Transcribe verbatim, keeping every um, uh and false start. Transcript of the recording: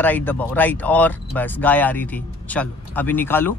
Right दबाओ, right, और बस गाय आ रही थी। चलो अभी निकालो।